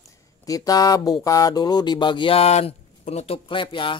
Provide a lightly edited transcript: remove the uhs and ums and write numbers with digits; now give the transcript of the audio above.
Kita buka dulu di bagian penutup klep ya.